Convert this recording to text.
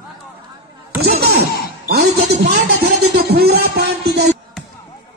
ସୁନ୍ଦର। ଆଉ ଯଦି ପଏଣ୍ଟ ଏଥର କିନ୍ତୁ ପୁରା ପଏଣ୍ଟ ଯାଇ।